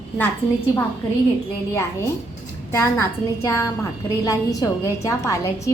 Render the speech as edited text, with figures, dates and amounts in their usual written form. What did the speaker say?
नाचणीची भाकरी घेतलेली आहे. त्या नाचणीच्या भाकरीला ही शेवग्याच्या पाल्याची.